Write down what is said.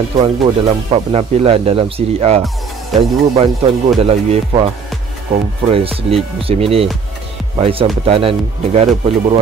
Bantuan gol dalam 4 penampilan dalam Serie A dan 2 bantuan gol dalam UEFA Conference League musim ini. Barisan pertahanan negara perlu.